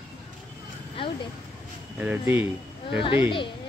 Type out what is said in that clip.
ଆଉ ଗୋଟେ। Ready, ready.